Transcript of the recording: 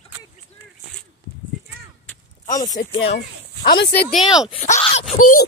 I'ma sit down. I'ma sit down. Ah! Ooh!